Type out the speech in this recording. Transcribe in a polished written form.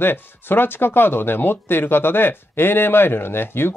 で、ソラチカカードをね、持っている方で、ANA マイルのね、有効